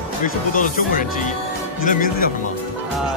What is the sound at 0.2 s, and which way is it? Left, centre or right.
Speech, left.